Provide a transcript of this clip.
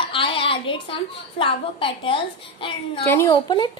I added some flower petals and now Can you open it?